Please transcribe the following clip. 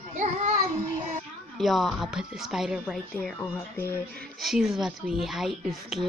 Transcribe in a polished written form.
Y'all, I put the spider right there on her bed. She's about to be hyped and scared.